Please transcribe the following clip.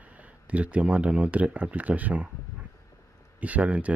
directement dans notre application. Ici à l'intérieur.